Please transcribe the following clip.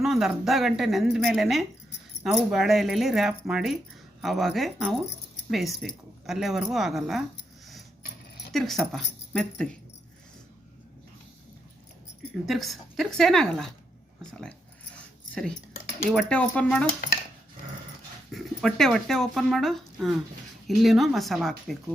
ಒಂದು ಅರ್ಧ ಗಂಟೆ ನೆಂದ ಮೇಲೇ ನಾವು ಬಾಳೆ ಎಲೆಯಲ್ಲಿ ರ್ಯಾಪ್ ಮಾಡಿ ಆವಾಗೇ ನಾವು ಬೇಯಿಸಬೇಕು. ಅಲ್ಲೇವರೆಗೂ ಆಗಲ್ಲ. ತಿರ್ಗ್ಸಪ್ಪ ಮೆತ್ತಗೆ ತಿರ್ಗ್ಸ್ ತಿರ್ಗ್ಸ್, ಏನಾಗಲ್ಲ ಮಸಾಲೆ. ಸರಿ, ಈ ಹೊಟ್ಟೆ ಓಪನ್ ಮಾಡು, ಹೊಟ್ಟೆ ಓಪನ್ ಮಾಡು. ಹಾಂ, ಇಲ್ಲಿನೂ ಮಸಾಲ ಹಾಕಬೇಕು.